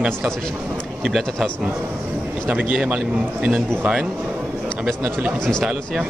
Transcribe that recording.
Ganz klassisch die Blättertasten. Ich navigiere hier mal in ein Buch rein. Am besten natürlich mit dem Stylus hier.